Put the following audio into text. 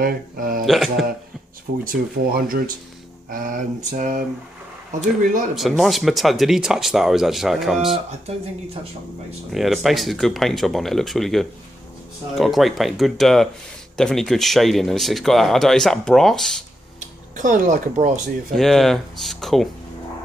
And it's 42 400, and I do really like the base. It's a nice metallic. Did he touch that, or is that just how it comes? I don't think he touched up the base. Yeah, the base is a good paint job on it. It looks really good. So, got a great paint, good, definitely good shading. And it's got that. I don't, is that brass? Kind of like a brassy effect. Yeah, it's cool.